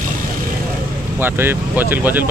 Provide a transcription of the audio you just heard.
Waduh, bocil-bocil.